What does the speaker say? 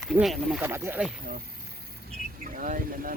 Ngayon naman kamatis, alay. Ay, nanan.